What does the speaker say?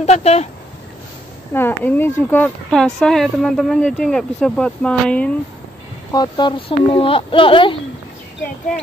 Ya. Nah, ini juga basah ya teman-teman, jadi nggak bisa buat main, kotor semua. Loh,.